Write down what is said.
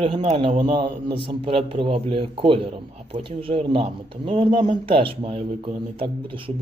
Оригінальна, вона насамперед приваблює кольором, а потім вже орнаментом. Ну, орнамент теж має виконаний так бути, щоб